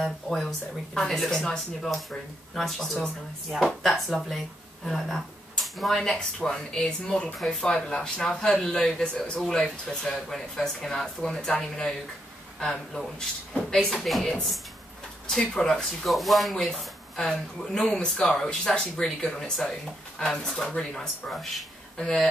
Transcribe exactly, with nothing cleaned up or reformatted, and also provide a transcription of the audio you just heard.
Oils that are really good for And it looks skin. nice in your bathroom. Nice bottle. Nice. Yeah. That's lovely. I like that. My next one is Model Co Fibre Lash. Now I've heard a load, it was all over Twitter when it first came out. It's the one that Dannii Minogue um, launched. Basically it's two products. You've got one with um, normal mascara, which is actually really good on its own. Um, it's got a really nice brush. And the